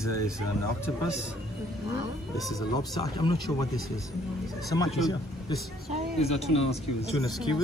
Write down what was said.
Is an octopus. This is a lobster. I'm not sure what this is. Samaki, yeah. This Is a tuna skewers. Tuna skewers.